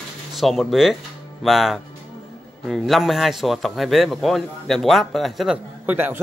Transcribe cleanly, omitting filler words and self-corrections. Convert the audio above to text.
Sò một bế và 52 sò tổng hai vế và có đèn bố áp này, rất là khuếch đại.